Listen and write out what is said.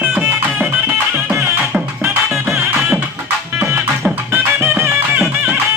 (no speech)